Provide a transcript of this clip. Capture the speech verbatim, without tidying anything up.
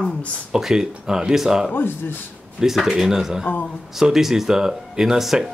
Okay, uh, these are. What is this? This is the anus. Uh. Oh. So this is the anal sac.